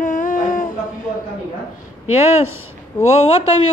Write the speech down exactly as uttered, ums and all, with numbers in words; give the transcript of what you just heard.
Five o'clock you are coming, huh? Yes. Well, what time you